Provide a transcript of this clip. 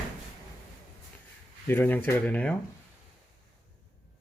이런 형태가 되네요.